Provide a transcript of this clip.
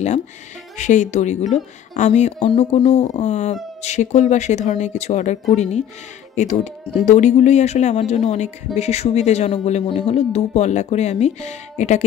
সেই দড়িগুলো। আমি অন্য কোনো শেকল বা সে ধরনের কিছু অর্ডার করিনি। এই দড়িগুলোই আসলে আমার জন্য অনেক বেশি সুবিধাজনক বলে মনে হলো। দু পল্লা করে আমি এটাকে।